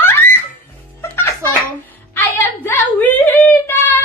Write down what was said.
So I am the winner.